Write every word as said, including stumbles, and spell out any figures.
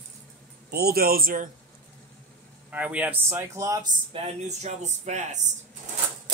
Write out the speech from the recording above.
Bulldozer. Alright, we have Cyclops. Bad News Travels Fast.